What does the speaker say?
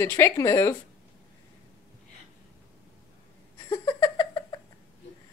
A trick move.